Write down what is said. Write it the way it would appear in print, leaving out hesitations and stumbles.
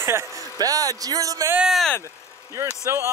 Badge, you're the man! You're so